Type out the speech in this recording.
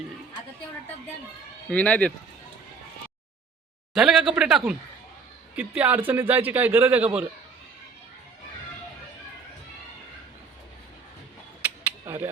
आता तेवढा टप द्या ना. मी नाही देत. झाले का कपडे टाकून? किती अडचणीत जायची काय गरज आहे का बरं? अरे.